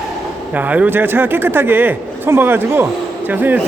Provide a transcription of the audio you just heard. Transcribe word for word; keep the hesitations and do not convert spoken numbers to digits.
야, 여러분 제가 차가 깨끗하게 손 봐가지고 제가 손님.